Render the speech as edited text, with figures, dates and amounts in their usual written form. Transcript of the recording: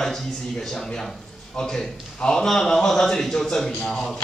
G 是一个向量。OK，好，那然后它这里就证明了哈。